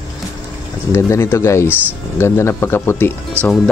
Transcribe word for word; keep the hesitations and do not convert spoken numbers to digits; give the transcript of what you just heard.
At ang ganda nito guys. Ang ganda ng pagkaputi. So,